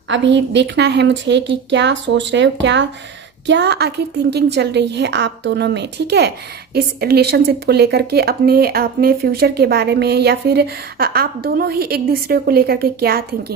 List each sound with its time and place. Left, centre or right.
0.1 s a woman's voice: right